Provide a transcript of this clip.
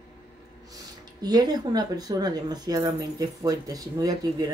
Y eres una persona demasiadamente fuerte, si no ya te hubiera.